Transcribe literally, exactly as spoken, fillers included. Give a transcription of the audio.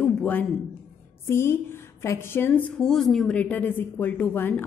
one. See, fractions whose numerator is equal to one.